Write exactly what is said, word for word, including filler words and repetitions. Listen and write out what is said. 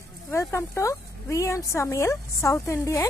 Welcome to V M Samayal South Indian.